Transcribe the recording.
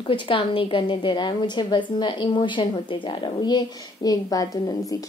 कुछ काम नहीं करने दे रहा है मुझे, बस मैं इमोशन होते जा रहा हूँ। ये एक बात उन्होंने सीखी।